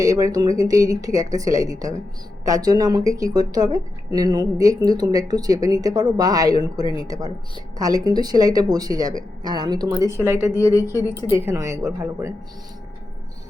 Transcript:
এবারে তোমরা কিন্তু এই দিক থেকে একটা সেলাই দিতে হবে। তার জন্য আমাকে কি করতে হবে, নখ দিয়ে কিন্তু তোমরা একটু চেপে নিতে পারো বা আয়রন করে নিতে পারো, তাহলে কিন্তু সেলাইটা বসে যাবে। আর আমি তোমাদের সেলাইটা দিয়ে দেখিয়ে দিচ্ছি, দেখে নাও একবার ভালো করে।